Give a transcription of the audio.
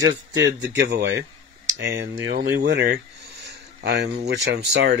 Just did the giveaway, and the only winner, which I'm sorry.